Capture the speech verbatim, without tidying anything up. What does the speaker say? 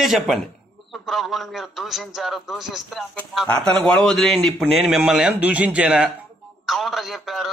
చెప్పండి. యేసు ప్రభువుని మీరు దూషించారు, దూషిస్తే అతను గొడవ వదిలేయండి. ఇప్పుడు నేను మిమ్మల్ని ఏమైనా దూషించానా? కౌంటర్ చెప్పారు.